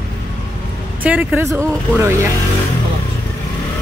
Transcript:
تارك رزقه ورايح. خلاص.